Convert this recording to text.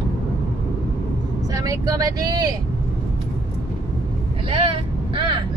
Assalamualaikum, Adi. Hello. Ha.